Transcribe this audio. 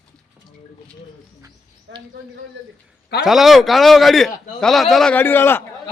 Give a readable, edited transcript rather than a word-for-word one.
चला हो, काढा हो गाडी, चला चला गाडी काढा.